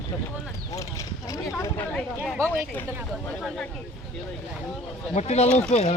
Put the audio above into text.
भाऊ, एक मिनिट. मट्टी लाल.